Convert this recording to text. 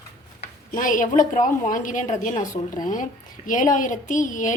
நான் எவ்வளோ கிராம் வாங்கினேன்றதையும் நான் சொல்கிறேன். 7700.